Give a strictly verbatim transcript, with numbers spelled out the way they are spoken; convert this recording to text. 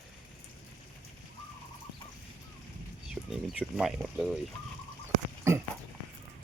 ชุดนี้เป็นชุดใหม่หมดเลย